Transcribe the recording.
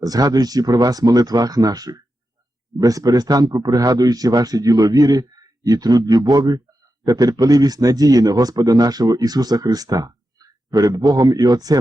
Згадуючи про вас в молитвах наших, без перестанку пригадуючи ваше діло віри і труд любові та терпеливість надії на Господа нашого Ісуса Христа, перед Богом і Отцем.